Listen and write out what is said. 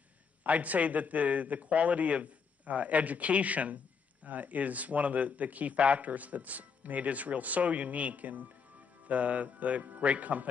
I'd say that the quality of education is one of the key factors that's made Israel so unique in the great company.